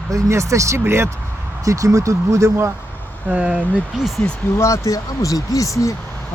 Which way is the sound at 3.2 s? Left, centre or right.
Centre.